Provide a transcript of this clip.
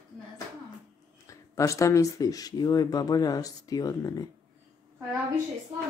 Ne znam. Pa šta misliš? Joj, ba bolja si ti od mene. Pa ja više slavim.